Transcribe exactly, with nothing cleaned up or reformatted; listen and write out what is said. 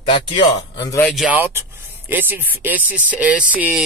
Tá aqui, ó, Android Auto. Esse, esse, esse.